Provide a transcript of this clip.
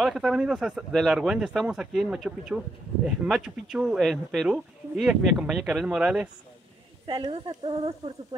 Hola, ¿qué tal amigos del Argüende? Estamos aquí en Machu Picchu en Perú, y aquí me acompaña Karen Morales. Saludos a todos, por supuesto.